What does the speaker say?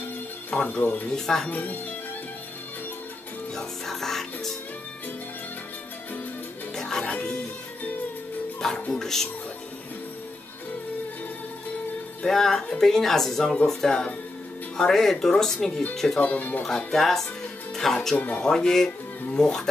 آن رو می‌فهمی یا فقط به عربی برقورش می‌کنی؟ به این عزیزان گفتم آره درست می‌گید، کتاب مقدس ترجمه های مختلف.